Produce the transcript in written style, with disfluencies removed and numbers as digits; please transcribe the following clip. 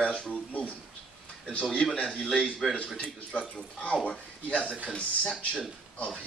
Grassroots movements. And so even as he lays bare this critique of structural power, he has a conception of